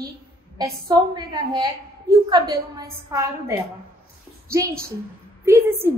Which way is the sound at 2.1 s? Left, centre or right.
Centre.